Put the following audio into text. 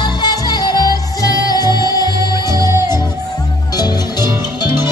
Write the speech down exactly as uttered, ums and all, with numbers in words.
Te mereces.